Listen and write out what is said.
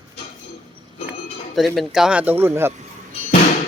ตัวนี้เป็น 95 ตรงรุ่นครับ